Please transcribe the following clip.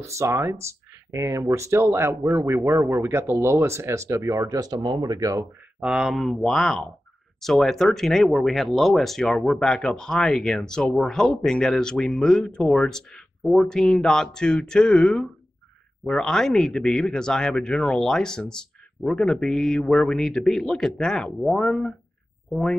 Sides, and we're still at where we were, where we got the lowest SWR just a moment ago. Wow. So at 13.8, where we had low SWR, we're back up high again. So we're hoping that as we move towards 14.22, where I need to be because I have a general license, we're going to be where we need to be. Look at that, 1.